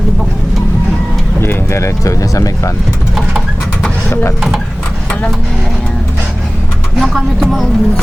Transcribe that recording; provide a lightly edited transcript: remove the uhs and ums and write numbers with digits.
Yeah, diretso dyan sa may kanto. Tapat. Alam nila yan. Yan kami tumaubos.